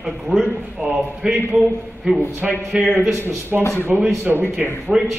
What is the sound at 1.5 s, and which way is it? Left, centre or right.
A man's voice, centre.